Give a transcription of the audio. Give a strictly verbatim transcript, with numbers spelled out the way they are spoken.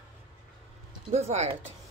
Бывает.